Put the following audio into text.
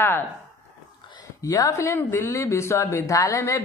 यह फिल्म दिल्ली विश्वविद्यालय में।